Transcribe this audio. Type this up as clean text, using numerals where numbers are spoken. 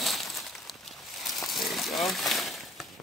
There you go.